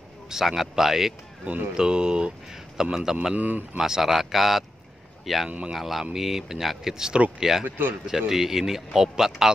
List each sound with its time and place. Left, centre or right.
0.3 s a man's voice: centre
1.8 s a man's voice: centre
3.3 s speech: right
3.7 s a man's voice: centre
7.6 s speech: right
8.3 s a man's voice: centre